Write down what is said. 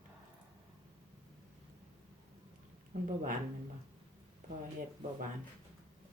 มันบ่หวานแม่นบ่ พ่อเฮ็ดบ่หวาน